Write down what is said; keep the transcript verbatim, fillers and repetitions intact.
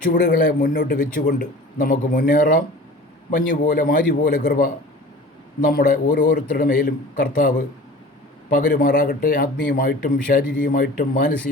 ചുവടുകളെ മുന്നോട്ട് വെച്ചുകൊണ്ട് നമുക്ക് മുന്നേറാം. മഞ്ഞുപോലെ മാരി പോലെ കൃപ നമ്മുടെ ഓരോരുത്തരുടെ മേലും കർത്താവ് പകരുമാറാകട്ടെ. ആത്മീയമായിട്ടും ശാരീരികമായിട്ടും മാനസിക.